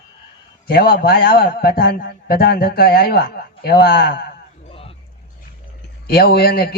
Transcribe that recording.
જેવા ભાઈ આવે, પ્રધાન ધક્કા આવ્યા એવા એવું એને.